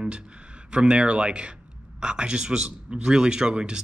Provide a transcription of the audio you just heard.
And from there, like, I just was really struggling to